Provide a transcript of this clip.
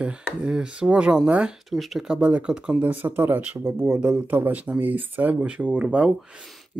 Złożone. Tu jeszcze kabelek od kondensatora trzeba było dolutować na miejsce, bo się urwał.